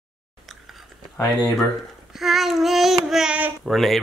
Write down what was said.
Hi, neighbor. Hi, neighbor. We're neighbors.